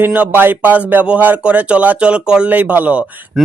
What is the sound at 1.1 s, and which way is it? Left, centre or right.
Speech, right.